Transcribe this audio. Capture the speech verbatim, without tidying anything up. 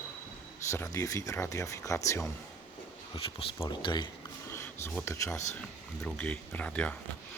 Z radiefi- radiafikacją Rzeczypospolitej. Złote czasy drugiej radia.